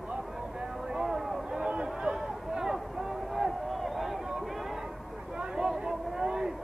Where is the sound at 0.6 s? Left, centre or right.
Centre.